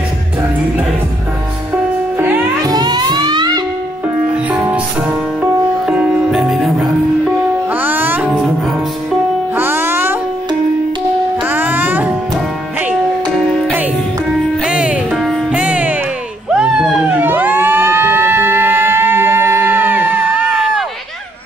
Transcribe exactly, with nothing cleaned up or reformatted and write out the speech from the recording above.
Johnny, you nice. I have to stop. Batman and Robin. Huh? Niggas are boss. Huh? Huh? Hey, hey, hey, hey.